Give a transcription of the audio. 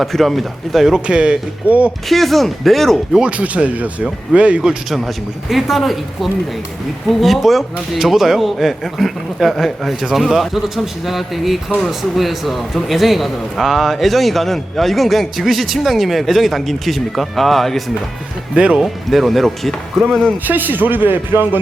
필요합니다. 일단 이렇게 있고, kit은 네로 요걸 추천해 주셨어요. 왜 이걸 추천하신 거죠? 일단은 이쁩니다. 이게 이쁘고. 이뻐요? 그다음에 저보다요? 예. 예, 죄송합니다. 저도 처음 시작할 때 이 카울을 쓰고 해서 좀 애정이 가더라고요. 아, 애정이 가는. 야, 이건 그냥 지그시 침장님의 애정이 담긴 kit입니까? 아, 알겠습니다. 네로 kit. 그러면은 섀시 조립에 필요한 건